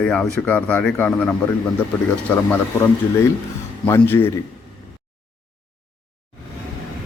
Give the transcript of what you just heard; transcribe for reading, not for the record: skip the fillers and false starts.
ആവശ്യക്കാർ താഴെ കാണുന്ന നമ്പറിൽ ബന്ധപ്പെടുക. സ്ഥലം മലപ്പുറം ജില്ലയിൽ മഞ്ചേരി.